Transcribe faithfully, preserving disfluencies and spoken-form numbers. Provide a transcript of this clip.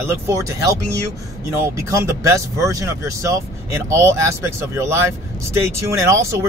I look forward to helping you, you know, become the best version of yourself in all aspects of your life. Stay tuned. And also, we're